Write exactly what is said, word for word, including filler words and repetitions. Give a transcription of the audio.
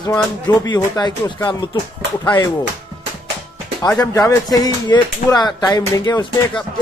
जो भी होता है कि उसका लुत्फ उठाए वो। आज हम जावेद से ही ये पूरा टाइम लेंगे। उसमें एक।